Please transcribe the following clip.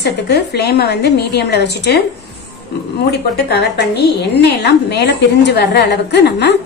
நிமிஷத்துக்கு ஃப்ளேமை வந்து மீடியம்ல வச்சுட்டு மூடி போட்டு கவர் பண்ணி எண்ணெய் எல்லாம் மேல பிரிஞ்சு வர்ற அளவுக்கு நம்ம